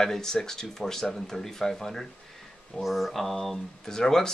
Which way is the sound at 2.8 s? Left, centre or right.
Centre.